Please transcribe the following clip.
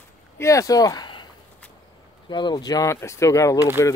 Yeah, so it's my little jaunt. I still got a little bit of